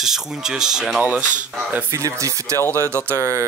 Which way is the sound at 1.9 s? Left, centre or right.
Right.